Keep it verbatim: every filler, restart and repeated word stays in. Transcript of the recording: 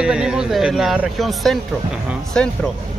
Venimos de la región centro, Ajá. centro.